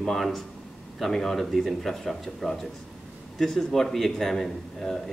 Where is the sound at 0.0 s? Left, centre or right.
Centre.